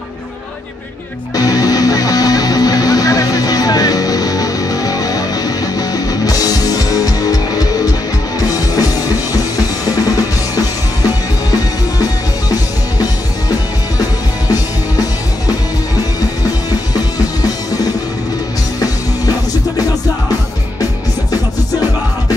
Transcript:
Kámo, že to nechal stát, když jsem přišla, co si levá.